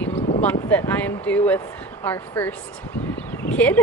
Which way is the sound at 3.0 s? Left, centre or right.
Centre.